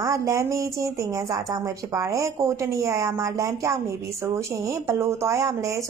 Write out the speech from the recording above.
လမ်းမေးခြင်းသင်ခန်းစာအကြောင်းပဲဖြစ်ပါတယ်။ကိုတနေရာရာမှာလမ်းပျောက်နေပြီဆိုလို့ရှိရင်ဘယ်လိုသွားရမလဲ။